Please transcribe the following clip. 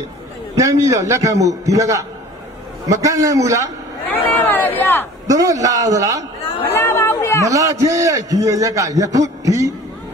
ပြန်ပြီးတော့လက်ခံမှုဒီဘက်ကမကန့်လန့်ဘူးလား ကန့်လန့်ပါလေဗျာ။ သူတို့လာသလား မလာပါဘူးဗျာ။ မလာခြင်းရဲ့ရည်ရွယ်ချက်ကယခုဒီ